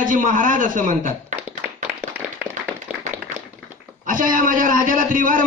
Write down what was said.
महाराज असं म्हणतात. अशा या माझ्या राजाला त्रिवार.